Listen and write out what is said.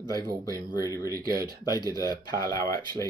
They've all been really, really good. They did a pale ale actually.